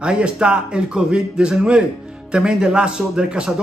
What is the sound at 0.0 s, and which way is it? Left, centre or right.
A man's voice, centre.